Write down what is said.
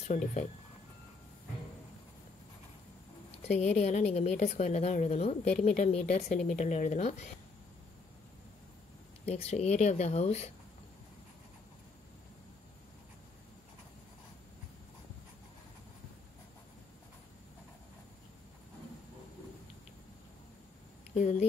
25. So ஏரியாலாம் நீங்கள் metre ஸ்கொயரில் தான் எழுதணும். பெரிமீட்டர் மீட்டர் சென்டிமீட்டரில் எழுதலாம். Next area of the house. இது வந்து